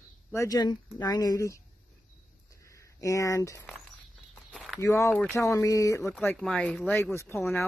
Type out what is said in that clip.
Legend 980. And you all were telling me it looked like my leg was pulling out.